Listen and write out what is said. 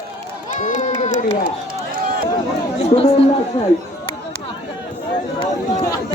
কোনো উল্লাস নাই।